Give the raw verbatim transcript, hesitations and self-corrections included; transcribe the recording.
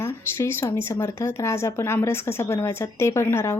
श्री स्वामी समर्थ. तर आज आपण आमरस कसा बनवायचा ते बघणार आहोत.